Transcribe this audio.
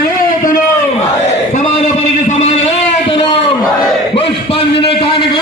వేతనం, సమాన పనికి సమాన వేతనం, మున్సిపల్ కార్మికుల.